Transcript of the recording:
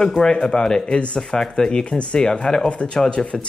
Great about it is the fact that you can see I've had it off the charger for